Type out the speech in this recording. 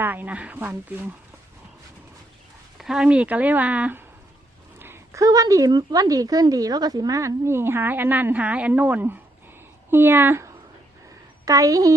ได้นะความจริง ทางนี้ก็เลยว่า คือวันดีวันดีคืนดีแล้วก็สิมานี่หายอันนั้นหายอันโน้น เฮีย ไก่เฮี